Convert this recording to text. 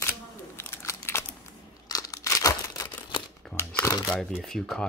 Come on, there's still got to be a few coffee.